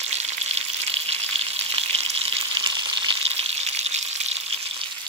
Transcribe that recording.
(no speech)